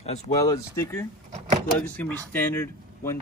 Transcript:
As well as a sticker. Plug is gonna be standard.